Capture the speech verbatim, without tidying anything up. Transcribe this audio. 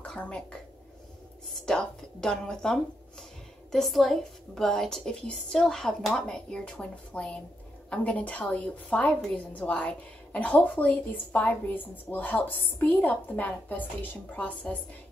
Karmic stuff done with them this life. But if you still have not met your twin flame, I'm gonna tell you five reasons why, and hopefully these five reasons will help speed up the manifestation process.